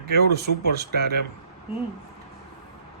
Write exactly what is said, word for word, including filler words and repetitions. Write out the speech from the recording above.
કેવડું superstar એમ. હમ.